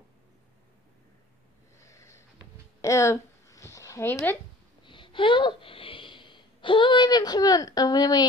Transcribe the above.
Haven? How am I meant to run a really